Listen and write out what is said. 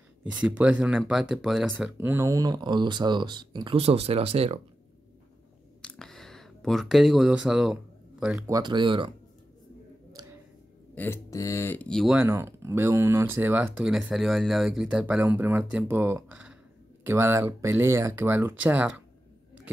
Y si puede ser un empate, podría ser 1-1 o 2-2, incluso 0-0. ¿Por qué digo 2-2? Por el 4 de oro. Y bueno, veo un 11 de Basto que le salió al lado de Cristal para un primer tiempo que va a dar pelea, que va a luchar.